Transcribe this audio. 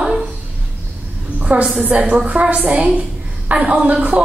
Cross the zebra crossing, and on the corner.